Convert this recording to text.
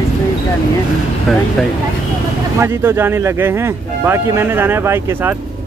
इसमें क्या नहीं है। अम्मा जी तो जाने लगे हैं, बाकी मैंने जाना है बाइक के साथ।